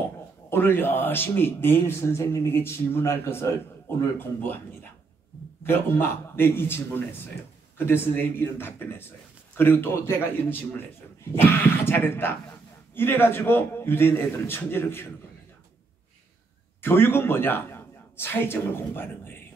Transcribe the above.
오늘 열심히 내일 선생님에게 질문할 것을 오늘 공부합니다. 그래 엄마, 내 이 질문을 했어요. 그때 선생님 이런 답변했어요. 그리고 또 내가 이런 질문을 했어요. 야, 잘했다. 이래가지고 유대인 애들을 천재를 키우는 겁니다. 교육은 뭐냐? 차이점을 공부하는 거예요.